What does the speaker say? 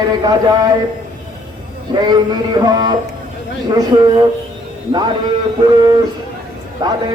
গাজায় সেই নিরীহ শিশু, নারী, পুরুষ তাদের।